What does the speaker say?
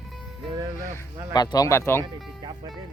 เร็วเร็วเร็ว บาทสอง บาทสอง จับมาได้